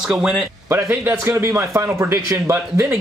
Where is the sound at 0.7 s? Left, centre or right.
Right.